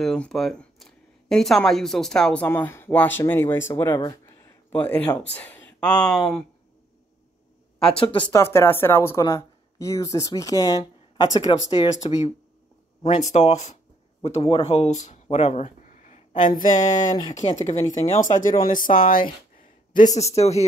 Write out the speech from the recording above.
Do, but anytime I use those towels, I'm going to wash them anyway, so whatever. But it helps. I took the stuff that I said I was going to use this weekend. I took it upstairs to be rinsed off with the water hose, whatever. And then I can't think of anything else I did on this side. This is still here.